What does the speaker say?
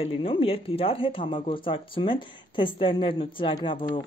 Լինում, երբ իրար հետ համագործակցում են թեստերներն ու ծրագրավորողները։